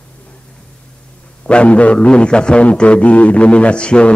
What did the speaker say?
Quando l'unica fonte di illuminazione